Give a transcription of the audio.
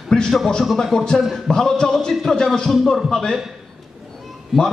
পৃষ্ঠপোষকতা করছেন। ভালো চলচ্চিত্র যেন সুন্দরভাবে।